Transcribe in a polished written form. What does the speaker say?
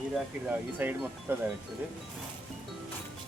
ഇതാക്കി ഈ സൈഡ് മൊത്തം ഇതാ വെച്ചത്.